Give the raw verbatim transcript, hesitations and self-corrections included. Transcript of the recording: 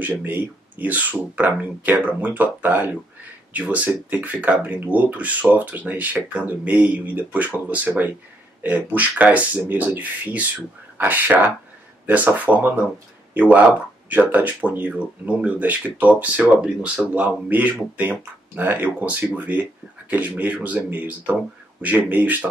Gmail. Isso, para mim, quebra muito atalho de você ter que ficar abrindo outros softwares, né, e checando e-mail, e depois quando você vai é, buscar esses e-mails é difícil achar. Dessa forma, não. Eu abro, já está disponível no meu desktop. Se eu abrir no celular ao mesmo tempo, né, eu consigo ver aqueles mesmos e-mails. Então, o Gmail está